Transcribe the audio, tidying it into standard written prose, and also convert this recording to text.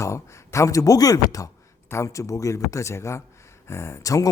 다음 주 목요일부터 제가 전공.